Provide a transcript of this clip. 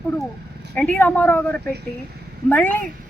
ఇప్పుడు ఎన్టీ రామారావు గారు పెట్టి మళ్ళీ.